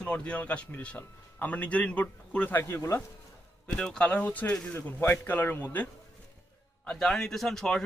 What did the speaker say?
Original Kashmiri শাল, আমরা নিজের ইম্পোর্ট করে থাকি এগুলা। তো এটা কালার হচ্ছে এই যে দেখুন হোয়াইট কালারের মধ্যে। আর যারা নিতে চান সরাসরি।